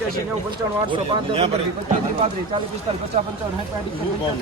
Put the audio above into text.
90, 95, 800, 5, 10, 15, 20, 25, 30, 35, 40, 45, 50, 55, 60, 65, 70.